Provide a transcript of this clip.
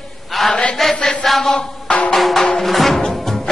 Ábrete sésamo.